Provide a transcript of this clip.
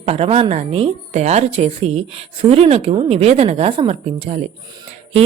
పరమాన్నాన్ని తయారు చేసి సూర్యునకు నివేదనగా సమర్పించాలి. ఈ